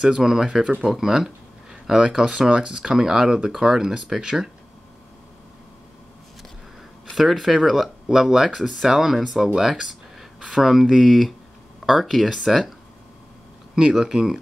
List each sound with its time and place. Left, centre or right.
0.0 s speech: centre
7.2 s speech: centre
13.7 s speech: centre